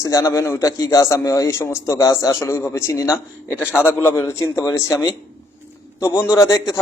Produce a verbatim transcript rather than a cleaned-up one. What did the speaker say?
জানাবেন ওইটা কি গাছ। আমি এই সমস্ত গাছ আসলে ওইভাবে চিনি না। এটা সাদা গোলাপের চিনতে পেরেছি আমি। তো বন্ধুরা, দেখতে।